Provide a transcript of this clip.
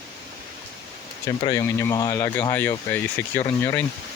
Siyempre yung inyong mga alagang hayop ay i-secure nyo rin.